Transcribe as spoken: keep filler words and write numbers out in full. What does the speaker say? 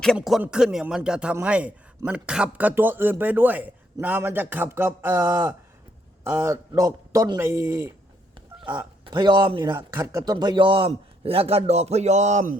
เข้มข้นขึ้นเนี่ยมันจะทำให้มันขับกับตัวอื่นไปด้วยนะมันจะขับกับเอ่อ เอ่อดอกต้นไอ้ อ่ะพยอมนี่นะขัดกับต้นพยอม แล้วก็ดอกพยอม